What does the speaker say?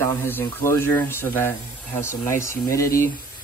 Down his enclosure so that it has some nice humidity.